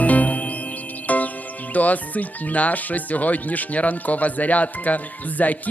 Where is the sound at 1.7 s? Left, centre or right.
Left.